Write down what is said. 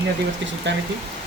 Diwas ti Sultanate.